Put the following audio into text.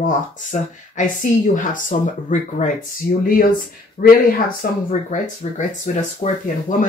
Rocks. I see you have some regrets. You Leos really have some regrets, regrets with a Scorpion woman.